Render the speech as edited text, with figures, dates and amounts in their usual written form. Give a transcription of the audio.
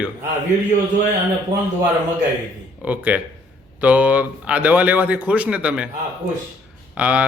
હા, વિડીયો જોઈ અને ફોન દ્વારા મગાવી હતી. ઓકે, તો આ દવા લેવાથી ખુશ ને તમે? હા, ખુશ. આ.